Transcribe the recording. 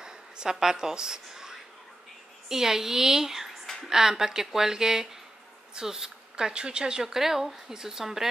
Zapatos. Y allí, para que cuelgue sus cachuchas, yo creo, y su sombrero.